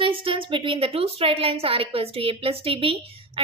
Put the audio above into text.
Distance between the two straight lines r equals to a plus tb.